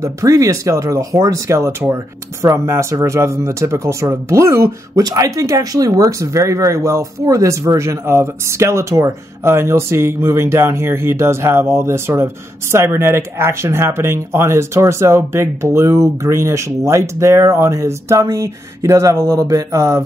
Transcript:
The previous Skeletor, the Horde Skeletor from Masterverse, rather than the typical sort of blue, which I think actually works very, very well for this version of Skeletor. And you'll see moving down here, he does have all this sort of cybernetic action happening on his torso, big blue greenish light there on his tummy. He does have a little bit of